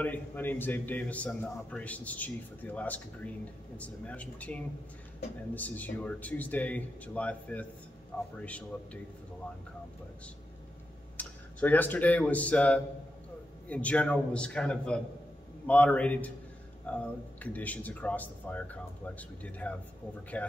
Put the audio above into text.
My name is Abe Davis. I'm the Operations Chief with the Alaska Green Incident Management Team, and this is your Tuesday, July 5th operational update for the Lime Complex. So yesterday was, in general, was kind of moderated conditions across the fire complex. We did have overcast.